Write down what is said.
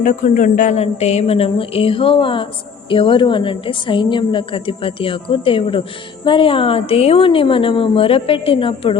ఉండకుండా ఉండాలంటే మనము యెహోవా ఎవరు అనంటే సైన్యములకు అధిపతి అగు దేవుడు. మరి ఆ దేవుణ్ణి మనము మొరపెట్టినప్పుడు.